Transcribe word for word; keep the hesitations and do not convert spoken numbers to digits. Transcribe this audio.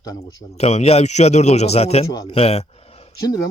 Tane koç var orada. Tamam ya üç ya dört olacak Ondan sonra zaten. çoğalıyor. He. Şimdi ben